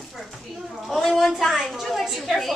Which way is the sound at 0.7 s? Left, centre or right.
Centre.